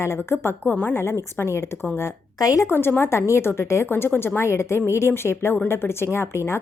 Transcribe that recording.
அளவுக்கு பக்குவமாக நல்லா மிக்ஸ் பண்ணி எடுத்துக்கோங்க. கையில் கொஞ்சமாக தண்ணியை தொட்டுட்டு கொஞ்சம் கொஞ்சமாக எடுத்து மீடியம் ஷேப்பில் உருண்டை பிடிச்சிங்க அப்படின்னா.